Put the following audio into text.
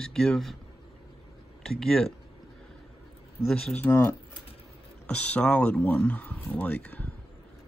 Give to get. This is not a solid one like.